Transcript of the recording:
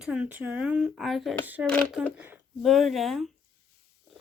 Tanıtıyorum. Arkadaşlar bakın böyle.